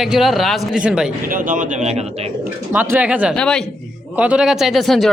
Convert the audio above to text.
এক জোড়া রাজ দিচ্ছেন ভাই? এটাও দামের দেবেন 1000 টাকা। মাত্র 1000। না ভাই, কত টাকা চাইতেছেন জোড়া?